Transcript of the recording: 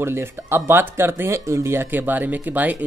List. अब बात करते हैं इंडिया के बारे में कि भाई।